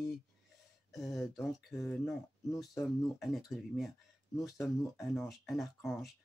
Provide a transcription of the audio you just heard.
Donc non, nous sommes, nous, un être de lumière. Nous sommes, nous, un ange, un archange.